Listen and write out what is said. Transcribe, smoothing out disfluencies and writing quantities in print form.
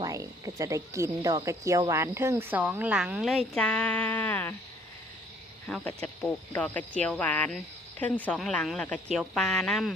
ไว้ก็จะได้กินดอกกระเจียวหวานเทิงสองหลังเลยจ้า เฮาก็จะปลูกดอกกระเจียวหวานเทิงสองหลังแล้วก็เจียวป่านำ